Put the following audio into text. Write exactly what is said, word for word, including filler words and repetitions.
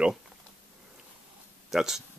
That's